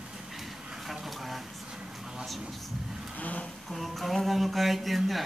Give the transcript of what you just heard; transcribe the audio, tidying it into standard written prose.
かかとからですね、回します。この体の回転では。